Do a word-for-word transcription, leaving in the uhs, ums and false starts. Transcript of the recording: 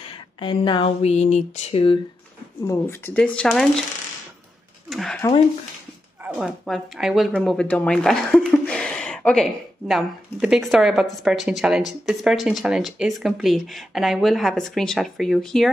And now we need to move to this challenge. How I'm, well, well, I will remove it, don't mind that. Okay, now the big story about the Spare Change Challenge. The Spare Change Challenge is complete, and I will have a screenshot for you here.